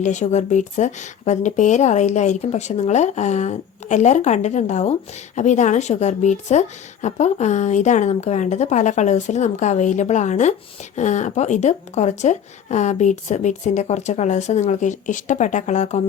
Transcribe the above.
Sugar beads. അപ്പോൾ അതിന്റെ പേര് അറിയില്ലായിരിക്കും, പക്ഷെ നിങ്ങൾ എല്ലാവരും കണ്ടിട്ടുണ്ടാവും. അപ്പോൾ ഇതാണ് ഷുഗർ ബീഡ്സ്. അപ്പോൾ ഇതാണ് നമുക്ക് വേണ്ടത്. പല കളേഴ്സിൽ നമുക്ക് അവൈലബിൾ ആണ്. അപ്പോൾ ഇത് കുറച്ച് ബീഡ്സിന്റെ കുറച്ച് കളേഴ്സ് നിങ്ങൾക്ക് ഇഷ്ടപ്പെട്ട കളർ.